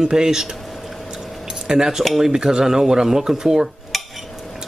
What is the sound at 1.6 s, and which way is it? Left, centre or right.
Speech, centre.